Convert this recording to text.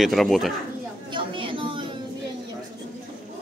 Работать. Я умею, но я не ем суши.